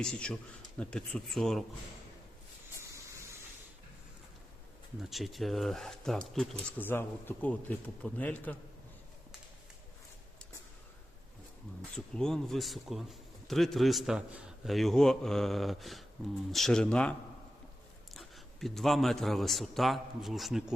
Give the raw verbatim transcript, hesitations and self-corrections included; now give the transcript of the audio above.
тисячу на п'ятсот сорок. Значить, так, тут розказав от такого типу панелька. Циклон високо. три триста його е, ширина, під два метри висота з глушником.